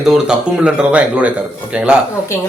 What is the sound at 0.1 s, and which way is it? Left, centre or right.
Speech, centre.